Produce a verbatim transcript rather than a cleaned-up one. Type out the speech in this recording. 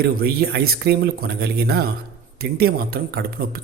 మీరు వెయ్యి ఐస్ క్రీములు కొనగలిగినా తింటే మాత్రం కడుపు నొప్పి.